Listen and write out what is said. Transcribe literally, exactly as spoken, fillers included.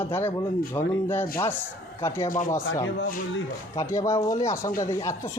ধারে বলুন ধনঞ্জয় দাস কাটিয়া বাবা আশ্রম, কাটিয়া বাবা বলে আশ্রমটা দেখি এত।